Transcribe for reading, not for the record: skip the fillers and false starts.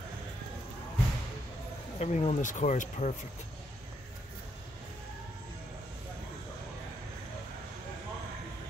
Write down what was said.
Everything on this car is perfect.